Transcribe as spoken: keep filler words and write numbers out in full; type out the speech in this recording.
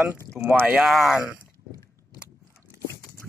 Lumayan.